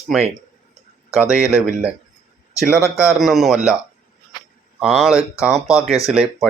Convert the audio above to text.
Main കഥയിലെ villain. ചില്ലറക്കാരനൊന്നുമല്ല ആള്. കാപ്പ കേസിലെ.